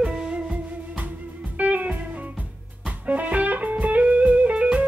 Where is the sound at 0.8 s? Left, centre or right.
Right.